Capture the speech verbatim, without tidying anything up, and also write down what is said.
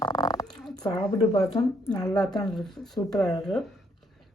சாப்பிட்டு பார்த்தோம், நல்லா தான் இருக்குது, சூப்பராக இருக்குது.